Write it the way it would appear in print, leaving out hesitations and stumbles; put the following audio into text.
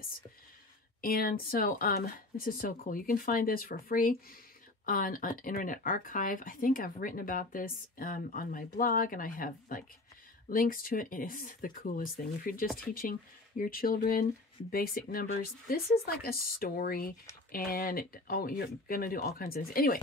And so this is so cool. You can find this for free on Internet Archive. I think I've written about this on my blog, and I have like links to it. It is the coolest thing. If you're just teaching your children basic numbers, this is like a story, and you're going to do all kinds of things. Anyway.